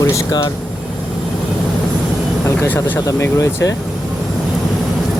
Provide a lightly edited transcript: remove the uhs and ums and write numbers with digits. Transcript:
পরিষ্কার, হালকা সাদা সাদা মেঘ রয়েছে।